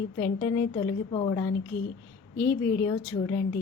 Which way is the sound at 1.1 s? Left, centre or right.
Centre.